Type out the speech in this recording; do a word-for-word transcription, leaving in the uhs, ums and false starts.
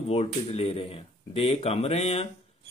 Voltage ले रहे हैं, दे कम रहे हैं।